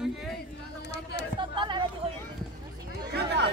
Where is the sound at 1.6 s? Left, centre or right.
Right.